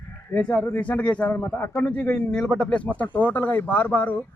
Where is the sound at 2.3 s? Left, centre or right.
Centre.